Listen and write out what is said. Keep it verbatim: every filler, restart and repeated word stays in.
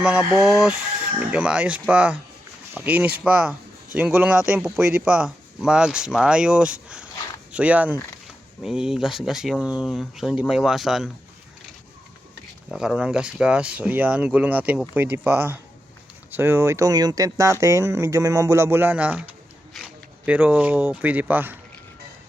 Mga boss, medyo maayos pa. Makinis pa. So yung gulong natin, pupwede pa. Mags, maayos. So yan, may gasgas yung, so hindi maiwasan. Kakaroon ng gasgas. So yan, gulong natin pupwede pa. So itong yung tent natin, medyo may mga bula-bula na. Pero pwede pa.